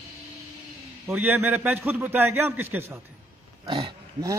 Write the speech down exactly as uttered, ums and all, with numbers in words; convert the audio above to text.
और ये मेरे पैंच खुद बताएंगे हम किसके साथ हैं। मैं।